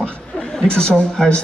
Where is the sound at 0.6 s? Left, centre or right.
Left.